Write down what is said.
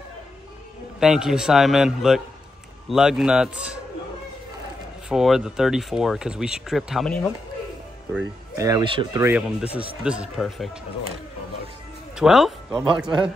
Thank you, Simon. Look, lug nuts for the 34, because we stripped how many of them? 3. Yeah, we stripped 3 of them. This is perfect. That's only 12 bucks. 12? 12 bucks, man.